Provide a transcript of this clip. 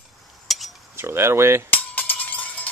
Throw that away.